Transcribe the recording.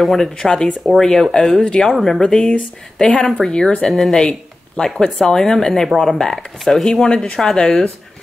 I wanted to try these Oreo O's. Do y'all remember these? They had them for years and then they like quit selling them and they brought them back. So he wanted to try those.